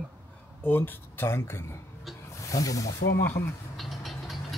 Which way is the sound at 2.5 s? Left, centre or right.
Left.